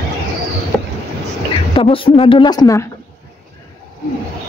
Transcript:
Tapos nadulas na.